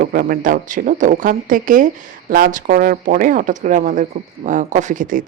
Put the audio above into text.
প্রোগ্রামের দাওয়াত ছিল। তো ওখান থেকে লাঞ্চ করার পরে হঠাৎ করে আমাদের খুব কফি খেতে।